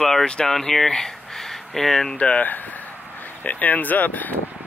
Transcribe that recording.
Flowers down here, and it ends up.